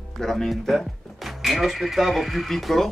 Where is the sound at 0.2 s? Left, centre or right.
Centre.